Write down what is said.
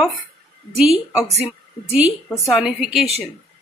Of D. Depersonification.